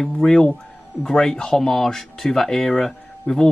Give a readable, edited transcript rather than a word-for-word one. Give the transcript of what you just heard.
Real great homage to that era with all